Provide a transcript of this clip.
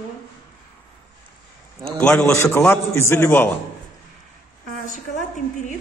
Плавила шоколад и заливала. Шоколад темперируется.